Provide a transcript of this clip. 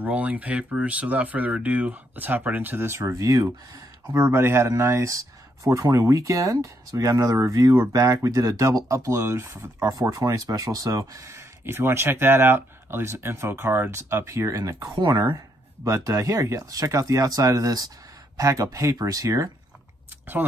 Rolling papers. So without further ado, let's hop right into this review. Hope everybody had a nice 420 weekend. So we got another review. We're back. We did a double upload for our 420 special. So if you want to check that out, I'll leave some info cards up here in the corner. But here, yeah, let's check out the outside of this pack of papers here. It's one of